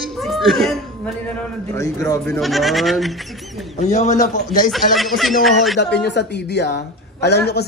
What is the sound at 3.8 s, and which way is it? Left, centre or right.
Speech, left.